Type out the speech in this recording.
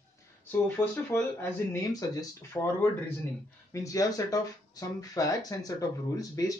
So first of all, as the name suggests, forward reasoning means you have set of some facts and set of rules. Based